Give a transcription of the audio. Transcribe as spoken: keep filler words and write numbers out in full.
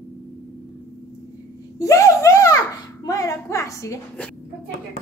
Yeah, yeah! Mwera kwashire. Protect your.